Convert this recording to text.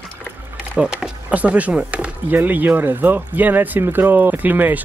Λοιπόν, ας το αφήσουμε για λίγη ώρα εδώ, για ένα έτσι μικρό acclimation.